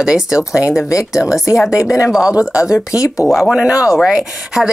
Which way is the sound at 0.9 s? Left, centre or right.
Left.